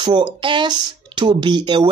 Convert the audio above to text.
For S to be a